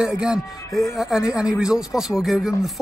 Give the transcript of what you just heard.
Again, any results possible, give them the